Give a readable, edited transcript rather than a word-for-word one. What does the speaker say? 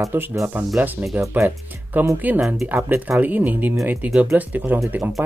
118 MB. Kemungkinan di update kali ini di MIUI 13.0.4